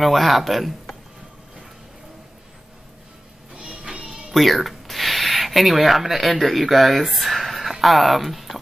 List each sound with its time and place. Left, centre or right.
0.0 s speech: centre
3.5 s music: right
4.3 s speech: centre